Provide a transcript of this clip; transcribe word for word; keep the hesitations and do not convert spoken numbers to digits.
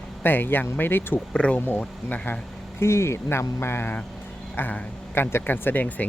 แต่ยังไม่ได้ถูกโปรโมทนะคะที่นำมา อ่าการจัดการแสดงแสง